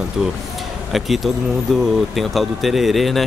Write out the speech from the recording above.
Aqui todo mundo tem o tal do tererê, né?